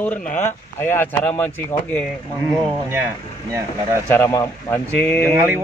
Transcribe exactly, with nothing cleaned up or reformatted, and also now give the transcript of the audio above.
Saurna aya acara mancing oge, Mang Bon. Nya, nya, leres. Acara ma- mancing. Yang.